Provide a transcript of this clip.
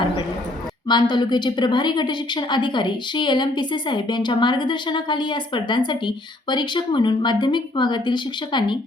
पार पडल्या. माण तालुक्याचे प्रभारी गटशिक्षण अधिकारी श्री LM पिसे साहेब यांच्या मार्गदर्शनाखाली या स्पर्धांसाठी परीक्षक म्हणून माध्यमिक विभागातील शिक्षकांनी.